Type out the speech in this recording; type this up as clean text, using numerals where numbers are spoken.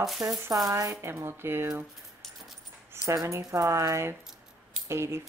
Off to the side, and we'll do 75, 85.